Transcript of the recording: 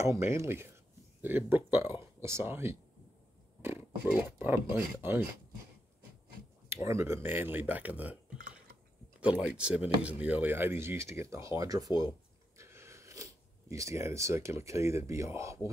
Oh, Manly. Yeah, Brookvale, Asahi. Oh, pardon me, owned. I remember Manly back in the late 70s and the early 80s. You used to get the hydrofoil. You used to go to Circular Quay. There'd be, oh, what